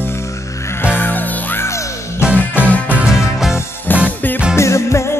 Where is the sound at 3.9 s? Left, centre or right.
Left.